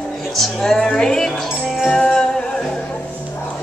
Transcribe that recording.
It's very clear.